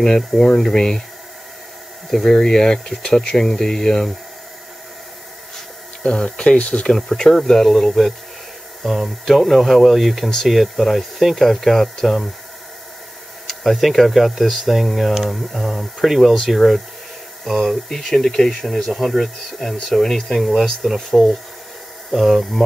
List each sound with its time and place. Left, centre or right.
0.6 s speech: centre
2.0 s speech: centre
2.3 s speech: left
6.0 s speech: left
7.2 s speech: centre
8.8 s speech: centre
13.5 s speech: centre
16.3 s speech: centre
17.8 s speech: centre
20.1 s speech: centre
20.3 s speech: centre